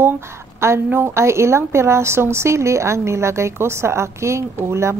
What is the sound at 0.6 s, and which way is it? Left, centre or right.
Speech, right.